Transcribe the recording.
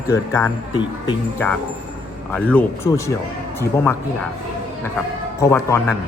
เกิดการติติงจาก โลกโซเชียลที่บ่มักอีหล่านะครับ เพราะว่าตอนนั้น